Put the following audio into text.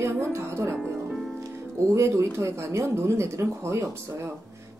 수영은 다 하더라고요. 오후에 놀이터에 가면 노는 애들은 거의 없어요.